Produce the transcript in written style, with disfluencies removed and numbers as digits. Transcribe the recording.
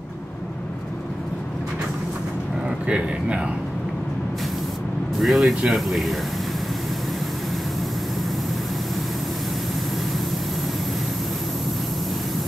Okay, now, really gently here.